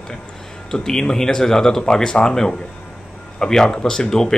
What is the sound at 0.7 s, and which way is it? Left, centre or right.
Speech, centre.